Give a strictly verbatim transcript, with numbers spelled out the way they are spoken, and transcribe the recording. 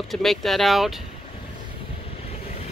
To make that out.